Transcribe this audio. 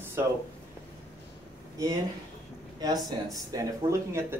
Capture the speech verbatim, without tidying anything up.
So in essence, then, if we're looking at the